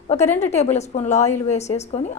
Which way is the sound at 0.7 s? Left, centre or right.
Left.